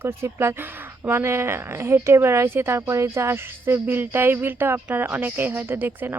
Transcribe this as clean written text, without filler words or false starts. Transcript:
করছি, প্লাস মানে হেঁটে বেড়াইছি। তারপরে যে আসছে বিলটা, এই বিলটা আপনারা অনেকেই হয়তো দেখছেন।